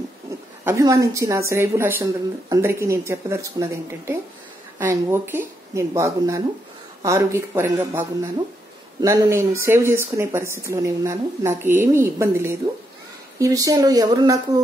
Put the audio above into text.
అభిమానించి నా శ్రేయోభిలాషులందరికీ నేను చెప్పదలుచుకున్నది ఏంటంటే, I'm okay, నేను బాగున్నాను, ఆరోగ్యపరంగా బాగున్నాను, నన్ను నేను సేవ్ చేసుకునే పరిస్థితిలోనే ఉన్నాను, నాకు ఏమీ ఇబ్బంది లేదు. ఈ విషయంలో ఎవరు నాకు